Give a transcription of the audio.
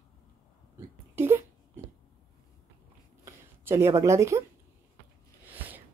ठीक है, चलिए अब अगला देखें।